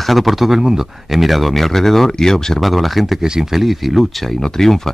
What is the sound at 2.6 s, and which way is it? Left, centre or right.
Speech, centre.